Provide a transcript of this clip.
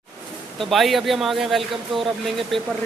तो भाई अभी हम आ गए welcome पे और अब लेंगे पेपर।